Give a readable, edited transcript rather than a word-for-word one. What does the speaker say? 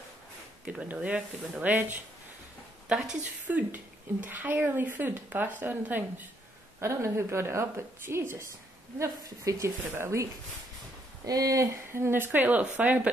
Good window there, good window ledge. That is food. Entirely food. Pasta and things. I don't know who brought it up, but Jesus. They'll feed you for about a week. And there's quite a lot of fire, but.